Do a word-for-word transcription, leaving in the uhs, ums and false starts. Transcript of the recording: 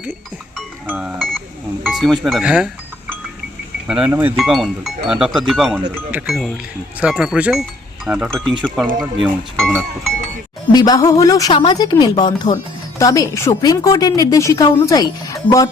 এসিএমএইচ madam. হ্যাঁ। ম্যাডামের নাম ওই দীপা মণ্ডল, ডক্টর দীপা মণ্ডল। ডাক্তার স্যার, আপনার পরিচয়? হ্যাঁ, ডক্টর কিংশুক কর্মকার, বিএমওএইচ, রঘুনাথপুর। বিবাহ হল সামাজিক মেলবন্ধন। তবে সুপ্রিম কোর্টের নির্দেশিকা অনুযায়ী।